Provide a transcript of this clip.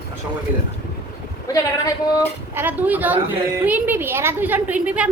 আর সময় মিলে না। এরা দুইজন টুইন বেবি, এরা দুইজন টুইন বেবি।